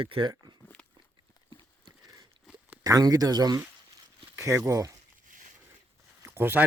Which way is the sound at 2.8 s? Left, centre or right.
Right.